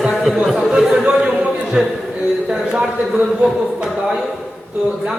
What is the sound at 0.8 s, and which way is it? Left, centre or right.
Speech, centre.